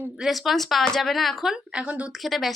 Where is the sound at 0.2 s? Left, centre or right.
Centre.